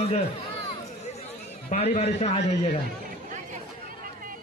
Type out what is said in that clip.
बारी बारी से आ जाइएगा।